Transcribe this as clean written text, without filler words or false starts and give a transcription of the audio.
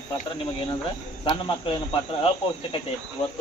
ಪಾತ್ರ ನಿಮಗೆ ಏನಂದ್ರೆ ಸಣ್ಣ ಮಕ್ಕಳು ಏನಪ್ಪ ಅಂದ್ರೆ ಅಪೌಷ್ಟಿಕತೆ ಇವತ್ತು.